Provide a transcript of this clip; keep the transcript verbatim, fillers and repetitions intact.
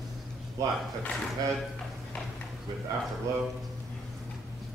Black cuts the head with afterblow.